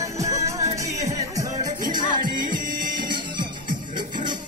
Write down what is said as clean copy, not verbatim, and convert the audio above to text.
नाड़ी है थोड़ा खिलाड़ी।